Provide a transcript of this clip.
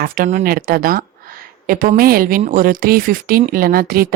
Afternoon எடுத்தால் தான். எப்போவுமே எல்வின் ஒரு 3:15 இல்லைனா 3:30.